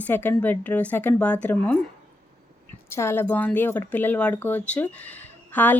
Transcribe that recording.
Second bedroom, second bathroom చాలా బాగుంది. ఒకటి పిల్లలు వాడుకోవచ్చు. హాల్.